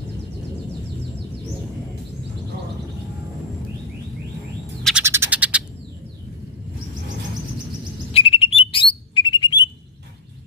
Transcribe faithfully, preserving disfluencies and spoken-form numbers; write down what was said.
(no speech)